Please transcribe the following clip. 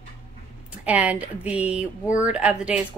And the word of the day is